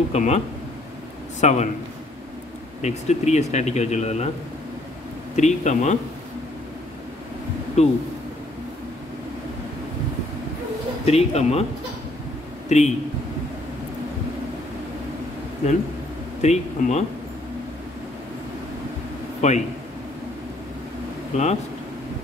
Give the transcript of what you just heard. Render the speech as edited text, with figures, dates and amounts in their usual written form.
2, 7. Next 3 ஸ்டாட்டிக்காக வச்சு எழுதலாம். 3, 2, 3, 3, then 3, 5, last.